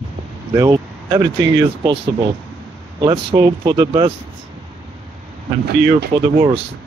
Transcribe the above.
Everything is possible. Let's hope for the best and fear for the worst.